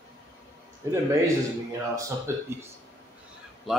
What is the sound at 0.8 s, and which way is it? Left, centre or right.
Speech, centre.